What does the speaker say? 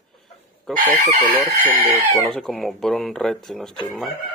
Creo que a este color se le conoce como brown red, si no estoy mal.